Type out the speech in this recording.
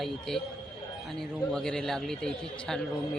इथे आणि रूम वगैरे लागली तर इथे छान रूम.